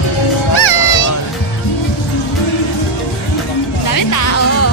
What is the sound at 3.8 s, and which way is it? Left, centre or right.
Music, left.